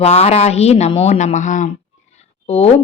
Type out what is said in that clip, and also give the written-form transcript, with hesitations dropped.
వారాహి నమో నమః. ఓం.